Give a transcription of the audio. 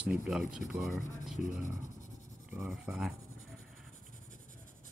Snoop Dogg to glorify.